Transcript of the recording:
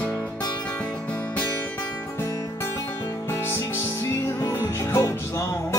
16 coaches long.